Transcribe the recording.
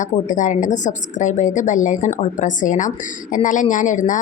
കൂട്ടുകാരുണ്ടെങ്കിൽ സബ്സ്ക്രൈബ് ചെയ്ത് bell icon all press ചെയ്യണം. എന്നാലേ ഞാനിടുന്ന